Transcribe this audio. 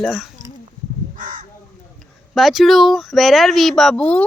Bachdu, where are we Babu?